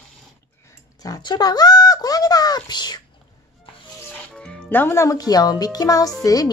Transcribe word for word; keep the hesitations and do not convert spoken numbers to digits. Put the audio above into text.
자, 출발! 와, 고양이다! 퓨. 너무너무 귀여운 미키마우스.